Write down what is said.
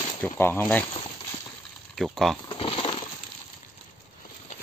Chuột còn không đây? Chuột còn.